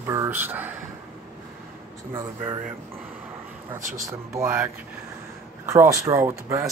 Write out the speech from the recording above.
Burst. It's another variant. That's just in black. Crossdraw with the